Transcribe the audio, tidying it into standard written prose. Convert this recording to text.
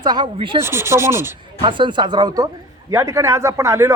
हा विशेष उत्सव म्हणून हा सण साजरा होतो. या ठिकाणी आज आपण आलेलो.